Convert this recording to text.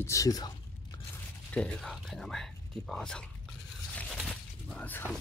第七层，这个看见没？第八层，第八层。